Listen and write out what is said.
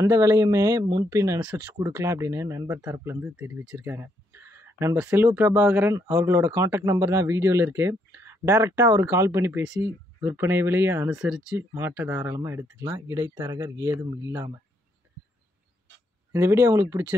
அந்த விலையுமே முன்பின் அனுசரித்து கொடுக்கலாம் அப்படின்னு நண்பர் தரப்புலேருந்து தெரிவிச்சிருக்காங்க. நண்பர் செல்வ பிரபாகரன் அவர்களோட கான்டாக்ட் நம்பர் தான் வீடியோவில் இருக்குது. டைரெக்டாக அவர் கால் பண்ணி பேசி விற்பனை விலையை அனுசரித்து மாட்டை தாராளமாக எடுத்துக்கலாம், இடைத்தரகர் ஏதும் இல்லாமல். இந்த வீடியோ உங்களுக்கு பிடிச்ச.